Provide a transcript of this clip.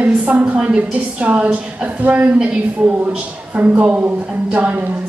Some kind of discharge, a throne that you forged from gold and diamonds.